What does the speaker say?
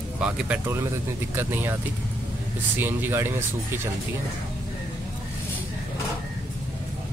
बाकी पेट्रोल में तो इतनी दिक्कत नहीं आती, तो सीएनजी गाड़ी में सूखी चलती है।